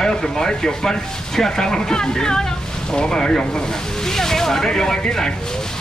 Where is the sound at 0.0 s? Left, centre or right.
Centre.